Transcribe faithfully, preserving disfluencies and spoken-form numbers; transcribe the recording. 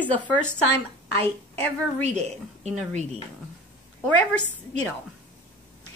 It's the first time I ever read it in a reading. Or ever, you know.